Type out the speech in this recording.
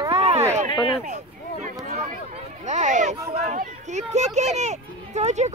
Right. Nice. Keep kicking it. Towards your